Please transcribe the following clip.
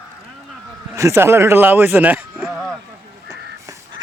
চালানোটা লাভ হয়েছে না।